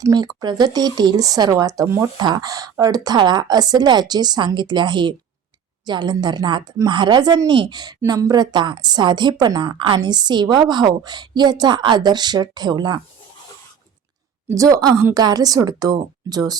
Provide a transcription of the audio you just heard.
आध्यात्मिक प्रगतीतील सर्वात मोठा अडथळा असल्याचे सांगितले आहे. जालंधरनाथ महाराजांनी नम्रता, साधेपणा आणि सेवाभाव याचा आदर्श ठेवला. जो अहंकार सोडतो, जो.